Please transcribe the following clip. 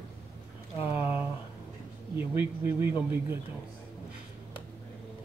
Yeah, we gonna be good though.